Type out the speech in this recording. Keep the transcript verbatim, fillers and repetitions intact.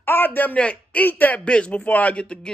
I damn near eat that bitch before I get to get.